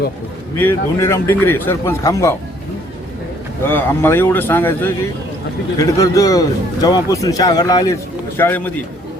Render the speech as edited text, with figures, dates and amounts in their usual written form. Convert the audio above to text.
मी धोनीराम डिंगरे, सरपंच खामगाव. आम्हाला एवढं सांगायचं की खेडकर जेव्हापासून शाळेला आले शाळेमध्ये.